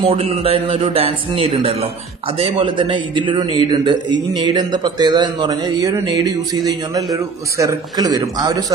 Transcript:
മോഡിലുണ്ടായിരുന്ന ഒരു ഡാൻസിങ് നെയ്ഡ് ഉണ്ടല്ലോ, അതേപോലെ തന്നെ ഇതിലൊരു നെയ്ഡ് ഉണ്ട്. ഈ നെയ്ഡ് എന്താ പ്രത്യേകത എന്ന് പറഞ്ഞാൽ ഈ ഒരു നെയ്ഡ് യൂസ് ചെയ്ത് കഴിഞ്ഞാൽ ഒരു സർക്കിൾ വരും. ആ ഒരു